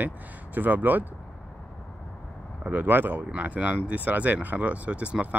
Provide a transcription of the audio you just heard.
شوف ال upload، upload وايد قوي، معناته أنا عندي سرعة زينة. خلينا نسوي test مرة.